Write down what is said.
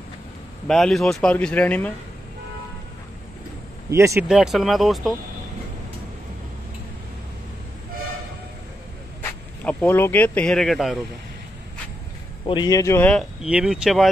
42 horse power की श्रेणी में। ये सीधे एक्सल में है दोस्तों, अपोलो के तेहरे के टायरों पे। और ये जो है ये भी ऊंचे।